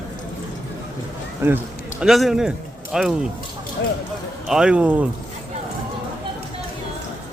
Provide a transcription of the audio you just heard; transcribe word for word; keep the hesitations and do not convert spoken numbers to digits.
안녕하세요. 안녕하세요, 형님. 아유, 아이고.